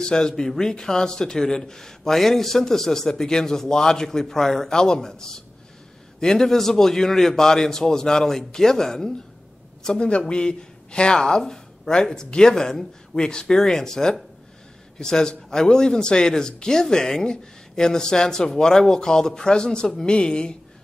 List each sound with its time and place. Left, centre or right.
0.0 s speech: centre
9.8 s a woman's voice: centre